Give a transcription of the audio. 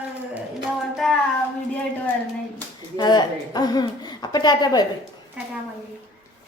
ഇതേപോലത്തെ വീഡിയോ ആയിട്ട് വരുന്നതായിരിക്കും. അതെ, അപ്പൊ tata, bye bye. Tata, bye.